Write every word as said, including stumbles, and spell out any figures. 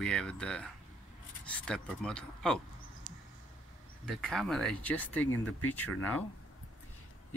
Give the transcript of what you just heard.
We have the stepper motor. Oh, the camera is just taking the picture now.